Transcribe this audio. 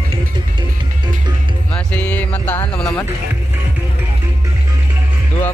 Masih mentahan teman-teman.